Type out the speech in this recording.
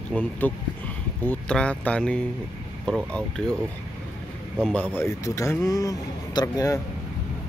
Untuk Putra Tani Pro Audio membawa itu dan truknya.